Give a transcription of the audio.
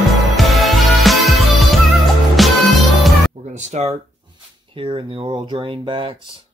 We're going to start here in the oil drain backs.